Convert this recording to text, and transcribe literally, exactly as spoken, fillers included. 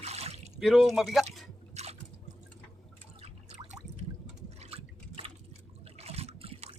Pero mabigat.